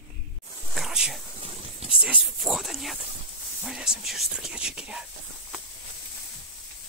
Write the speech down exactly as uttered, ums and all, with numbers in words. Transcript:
Короче, здесь входа нет. Мы лезем через другие чигиря.